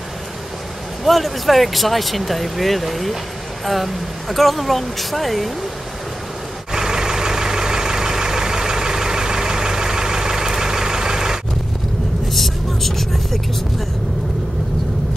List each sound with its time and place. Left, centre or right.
1.0 s speech: centre
6.7 s vehicle: centre
12.3 s vehicle: centre